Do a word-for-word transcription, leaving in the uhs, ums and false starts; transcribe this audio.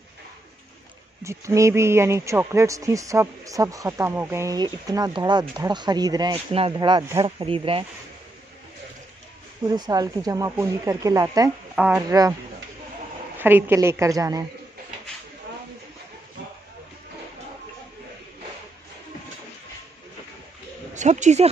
जितनी भी यानी चॉकलेट्स थी सब सब ख़त्म हो गए। ये इतना धड़ाधड़ ख़रीद रहे हैं, इतना धड़ाधड़ ख़रीद रहे हैं। पूरे साल की जमा पूंजी करके लाते हैं और ख़रीद के लेकर जाने हैं। सब चीज़ें।